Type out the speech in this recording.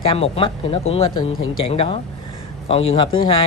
Cam một mắt thì nó cũng tình hiện trạng đó. Còn trường hợp thứ hai.